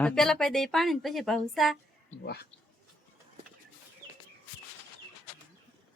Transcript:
પેલા પાઈ દઈ પાણી ને પછી ભાવ સા. વાહ.